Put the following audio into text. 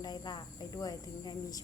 ได้ลาภไปด้วยถึงได้มี